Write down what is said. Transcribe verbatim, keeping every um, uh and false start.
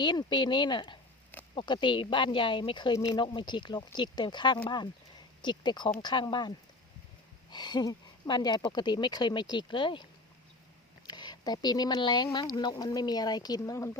นปีนี้น่ะ ปกติบ้านยายไม่เคยมีนกมาจิกหรอกจิกแต่ข้างบ้าน จิกแต่ของข้างบ้าน บ้านยายปกติไม่เคยมาจิกเลย แต่ปีนี้มันแล้งมั้งนกมันไม่มีอะไรกินมั้ง